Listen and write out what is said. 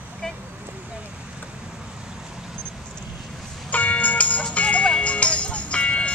Okay. Ready.